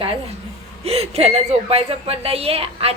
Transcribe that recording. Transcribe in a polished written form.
काय झालं, त्याला झोपायचं पण नाहीये आणि.